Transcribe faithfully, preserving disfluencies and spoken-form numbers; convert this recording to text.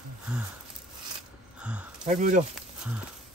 Side में हो जाओ।